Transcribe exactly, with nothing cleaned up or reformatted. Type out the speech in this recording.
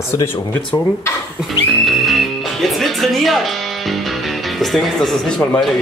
Hast du dich umgezogen? Jetzt wird trainiert! Das Ding ist, das ist nicht mal meine